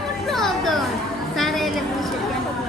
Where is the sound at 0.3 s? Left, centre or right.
Centre.